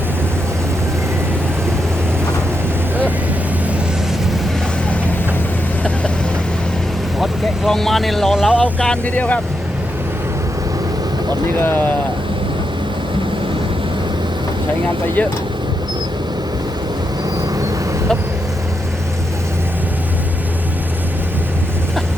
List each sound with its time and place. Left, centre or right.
7.2 s speech: centre
8.5 s speech: centre
11.6 s speech: left